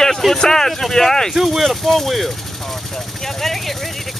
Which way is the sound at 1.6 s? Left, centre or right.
Centre.